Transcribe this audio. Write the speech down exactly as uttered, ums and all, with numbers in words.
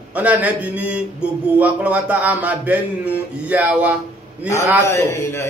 Ọ̀nà ànábì ní gbogbo wa pátápátá a máa bẹ́ nínú ìyá wa ní àtọ̀. أربعين.